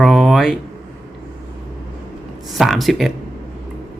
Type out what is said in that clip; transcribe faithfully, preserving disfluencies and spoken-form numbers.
ร้อยสามสิบเอ็ด